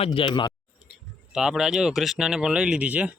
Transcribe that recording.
જ જાય માલ. તો આપણે આજે કૃષ્ણાને પણ લઈ લીધી છે.